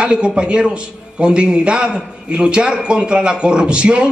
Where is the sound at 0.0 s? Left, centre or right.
Centre.